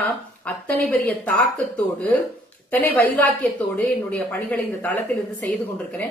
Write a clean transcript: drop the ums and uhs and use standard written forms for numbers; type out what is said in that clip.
அத்தனை பெரிய தாக்கத்தோடு, அத்தனை வைராக்கியத்தோடு என்னுடைய பணிகளை இந்த தளத்திலிருந்து செய்து கொண்டிருக்கிறேன்.